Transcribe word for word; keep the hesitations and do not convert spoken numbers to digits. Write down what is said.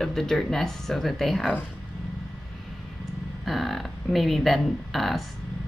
Of the dirt nest so that they have uh, maybe then uh,